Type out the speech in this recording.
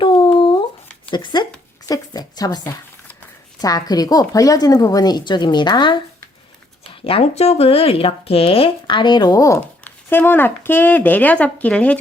또 쓱쓱 쓱쓱 접었어요. 자, 그리고 벌려지는 부분은 이쪽입니다. 자, 양쪽을 이렇게 아래로 세모나게 내려잡기를.